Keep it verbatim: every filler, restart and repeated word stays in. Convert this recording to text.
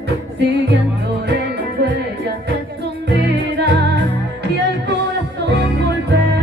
Siguiéndole las huellas escondidas y el corazón golpea.